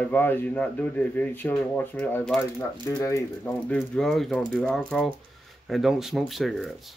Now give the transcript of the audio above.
Advise you not do it. If any children watching me, I advise you not to do that either. Don't do drugs, don't do alcohol, and don't smoke cigarettes.